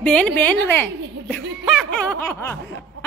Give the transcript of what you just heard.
Ben, Ben way.